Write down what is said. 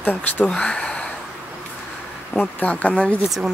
Так что вот так. Она, видите, вон.